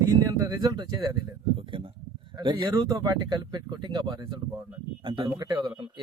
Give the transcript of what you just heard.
దీన్ని అంత రిజల్ట్ వచ్చేది అదే లేదు. ఓకేనా? అంటే ఎరువుతో పాటు కలిపి పెట్టుకుంటే ఇంకా బాగా రిజల్ట్ బాగున్నది. అంటే ఒకటే వదలకుండా.